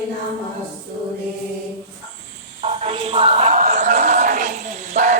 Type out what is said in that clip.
നമസ്തുതേ.